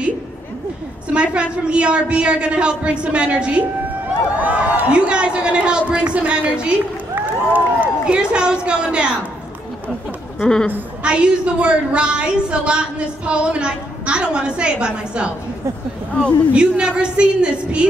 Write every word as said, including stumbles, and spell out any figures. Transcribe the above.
So my friends from E R B are gonna help bring some energy. You guys are gonna help bring some energy. Here's how it's going down. I use the word rise a lot in this poem, and I, I don't wanna say it by myself. You've never seen this piece.